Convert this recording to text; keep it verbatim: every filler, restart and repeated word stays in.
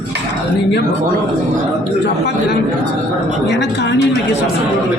நீங்கள் சப்பாத்தி தான். எனக்கு ஆனியன் வைக்க சொன்னாங்க.